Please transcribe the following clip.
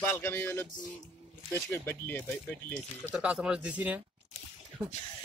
বালক আমি হলো বেশি করে বেটে লিয়েছি। তোর কাঁচামরিচ দিছি না।